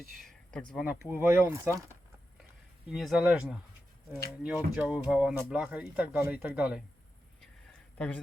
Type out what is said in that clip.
Tak zwana pływająca i niezależna, nie oddziaływała na blachę i tak dalej, i tak dalej. Także.